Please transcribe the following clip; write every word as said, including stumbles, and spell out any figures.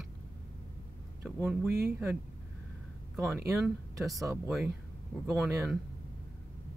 So when we had gone in to Subway, we're going in.